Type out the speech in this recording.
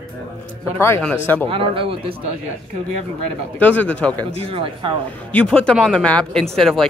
They're probably unassembled. I don't know what this does yet because we haven't read about the Those are the tokens. But these are like power up. You put them on the map instead of like.